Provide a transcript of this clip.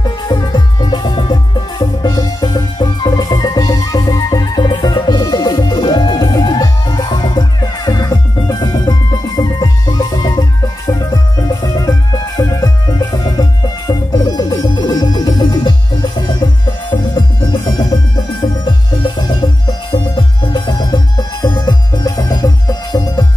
(no speech)